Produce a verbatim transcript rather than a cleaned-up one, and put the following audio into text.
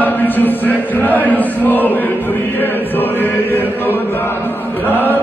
Vratit ću se kraju svome prije zore jednog dana.